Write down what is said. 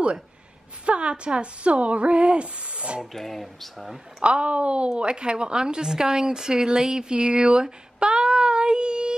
Fartosaurus. Oh, damn, son. Oh, okay. Well, I'm just going to leave you. Bye.